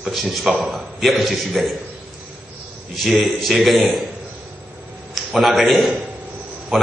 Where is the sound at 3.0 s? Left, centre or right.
Centre.